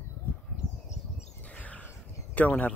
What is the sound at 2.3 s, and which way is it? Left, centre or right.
Speech, left.